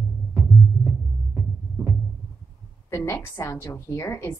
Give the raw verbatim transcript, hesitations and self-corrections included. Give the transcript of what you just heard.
The next sound you'll hear is